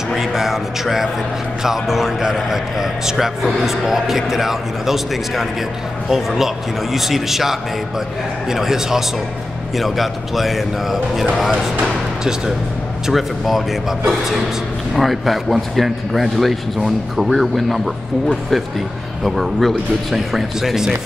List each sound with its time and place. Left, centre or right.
0.1 s music: centre
1.6 s a man's voice: centre
13.0 s a man's voice: centre
15.0 s a man's voice: centre